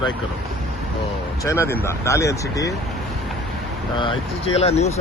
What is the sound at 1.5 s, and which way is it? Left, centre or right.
Speech, centre.